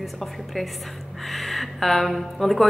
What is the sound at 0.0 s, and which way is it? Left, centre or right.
Speech, centre.